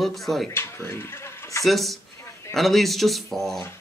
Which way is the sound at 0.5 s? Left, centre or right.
Left.